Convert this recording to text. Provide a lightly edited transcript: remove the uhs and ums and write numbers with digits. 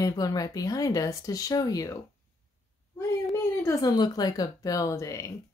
Made one right behind us to show you. What do you mean it doesn't look like a building?